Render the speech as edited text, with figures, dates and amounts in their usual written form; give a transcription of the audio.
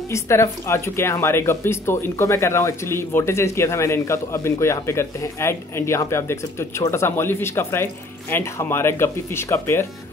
इस तरफ आ चुके हैं हमारे गप्पीज, तो इनको मैं कर रहा हूँ actually water change किया था मैंने इनका, तो अब इनको यहाँ पे करते हैं ऐड। एंड यहाँ पे आप देख सकते हो छोटा सा मॉली फिश का फ्राई एंड हमारा गप्पी फिश का पेयर।